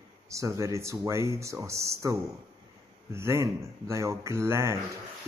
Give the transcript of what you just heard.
so that its waves are still. Then they are glad.